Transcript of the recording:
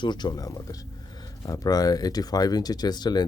প্রচুর চলে আমাদের। প্রায় 85 ইঞ্চি চেস্টের লেন্থ।